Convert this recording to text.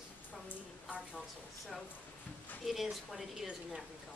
from our council. So it is what it is in that regard.